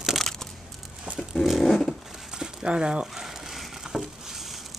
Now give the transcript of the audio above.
Got out.